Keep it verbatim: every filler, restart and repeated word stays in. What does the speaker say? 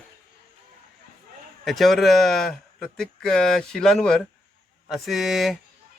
याच्यावर अ, प्रत्येक अ, शिलांवर असे.